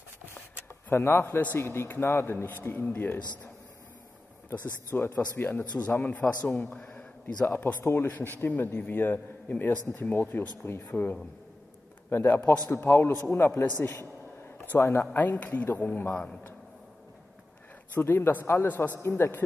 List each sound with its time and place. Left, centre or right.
0.8 s a man's voice: left
4.5 s a man's voice: left
6.8 s a sound: centre
7.4 s a man's voice: left
13.6 s a sound: left
14.8 s a man's voice: left
15.1 s a man's voice: left
17.9 s a man's voice: left